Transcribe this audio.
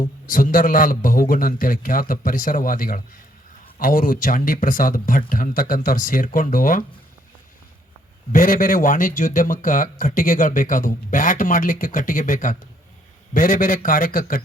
ಸುಂದರ್ಲಾಲ್ ಬಹುಗುಣ ಅಂತೇಳಿ ಖ್ಯಾತ ಪರಿಸರವಾದಿಗಳು, ಅವರು ಚಾಂಡಿ ಪ್ರಸಾದ್ ಭಟ್ ಅಂತಕ್ಕಂಥವ್ರು ಸೇರಿಕೊಂಡು ಬೇರೆ ಬೇರೆ ವಾಣಿಜ್ಯೋದ್ಯಮಕ್ಕೆ ಕಟ್ಟಿಗೆಗಳು ಬೇಕಾದವು, ಬ್ಯಾಟ್ ಮಾಡಲಿಕ್ಕೆ ಕಟ್ಟಿಗೆ ಬೇಕಾತು, ಬೇರೆ ಬೇರೆ ಕಾರ್ಯಕ್ಕೆ.